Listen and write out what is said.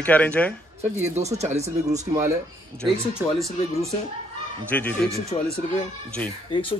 क्या रेंज है सर? ये 240 रुपये ग्रूस की माल है। 144 रुपये ग्रूस है। जी जी। 144 रुपये जी।